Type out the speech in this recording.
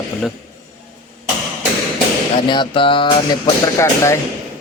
आपलं. आणि आता निपत्र काढलाय.